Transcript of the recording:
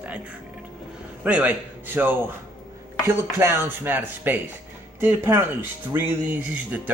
That shit. But anyway, so Killer Klowns from Outer Space. There apparently was three of these. This is the